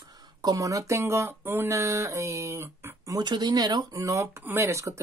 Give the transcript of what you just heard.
Como no tengo mucho dinero, no merezco.